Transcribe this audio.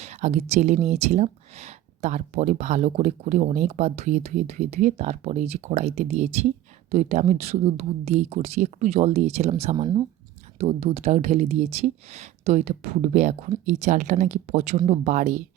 আগে চেলে নিয়েছিলাম, তারপরে ভালো করে করে অনেকবার ধুয়ে ধুয়ে ধুয়ে ধুয়ে তারপরে এই যে কড়াইতে দিয়েছি। তো এটা আমি শুধু দুধ দিয়েই করছি, একটু জল দিয়েছিলাম সামান্য, তো দুধটাও ঢেলে দিয়েছি। তো এটা ফুটবে এখন। এই চালটা নাকি প্রচণ্ড বাড়ে।